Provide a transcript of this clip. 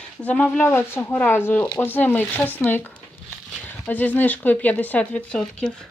Замовляла цього разу озимий часник зі знижкою 50%.